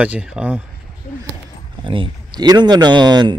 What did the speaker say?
아니, 이런 거는.